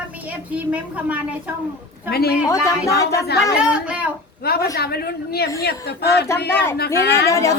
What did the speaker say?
มี FC เมมเข้ามาในช่อง แม่ โอ้จำได้จำได้ มันเลิกแล้ว ว่าภาษาวัยรุ่นเงียบเงียบแต่ เออจำได้ นะคะ นี่เดี๋ยวเดี๋ยว